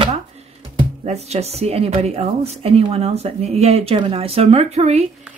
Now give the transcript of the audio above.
Let's just see anybody else, anyone else that need, yeah, Gemini. So Mercury.